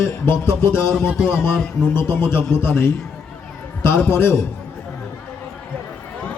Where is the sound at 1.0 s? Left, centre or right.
Centre.